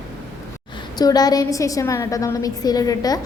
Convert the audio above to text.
ചൂടാറിയതിന് ശേഷം വേണം കേട്ടോ നമ്മൾ മിക്സിയിലിട്ടിട്ട്.